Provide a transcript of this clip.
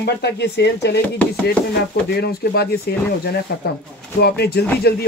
Number तक ये cell चलेगी जिस रेट में मैं आपको दे रहा हूँ, उसके बाद ये सेल नहीं हो जाना है ख़त्म। तो आपने जल्दी जल्दी।